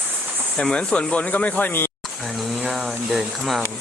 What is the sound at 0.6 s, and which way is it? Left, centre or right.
Speech, centre.